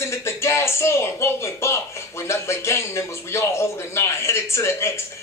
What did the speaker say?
That the gas on, rolling by with nothing but gang members. We all hold a nine, headed to the X.